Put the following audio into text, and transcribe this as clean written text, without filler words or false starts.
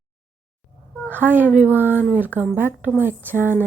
Hi everyone, welcome back to my channel.